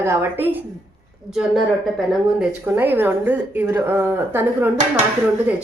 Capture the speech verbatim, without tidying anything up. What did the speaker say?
కాబట్టి జొన్న రొట్టె పెనంగుని తెచ్చుకున్నా. ఇవి రెండు, ఇవి తనకు రెండు, నాకు రెండు తెచ్చుకున్నా.